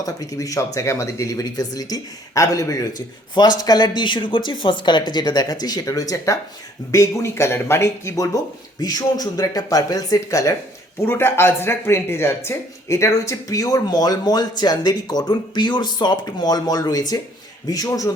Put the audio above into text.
তথা পৃথিবীর সব জায়গায় আমাদের delivery facility available রয়েছে। ফার্স্ট কালার দিয়ে শুরু করছি। ফার্স্ট কালারটা যেটা দেখাচ্ছি সেটা রয়েছে একটা বেগুনি কালার, মানে কি বলবো, ভীষণ সুন্দর একটা purple set colour, পুরোটা আজরাক প্রিন্টে যাচ্ছে। এটা রয়েছে pure মলমল Chanderi cotton, pure soft মলমল রয়েছে, ভীষণ সুন্দর।